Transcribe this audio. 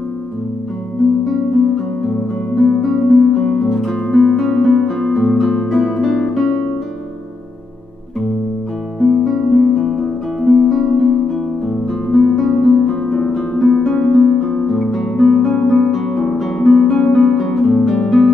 (no speech)